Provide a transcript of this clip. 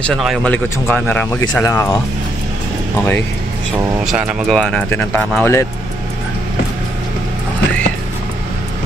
Isa na kayo malikot yung camera, mag-isa lang ako. Okay. So sana magawa natin ang tama ulit. Okay.